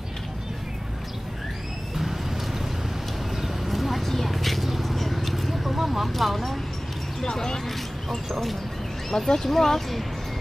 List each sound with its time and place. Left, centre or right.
3.3 s a sound: centre
4.6 s vehicle: centre
6.0 s a sound: centre
7.2 s basketball bounce: centre
8.3 s speech: centre
9.1 s speech: centre